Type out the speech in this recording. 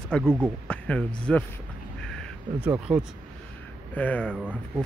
À gogo بزاف. انت الخوت.